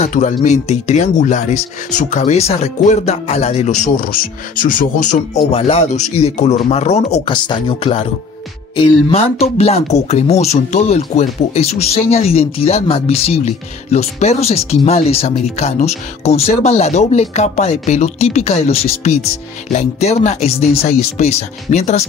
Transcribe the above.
Naturalmente y triangulares, su cabeza recuerda a la de los zorros. Sus ojos son ovalados y de color marrón o castaño claro. El manto blanco o cremoso en todo el cuerpo es su seña de identidad más visible. Los perros esquimales americanos conservan la doble capa de pelo típica de los Spitz. La interna es densa y espesa, mientras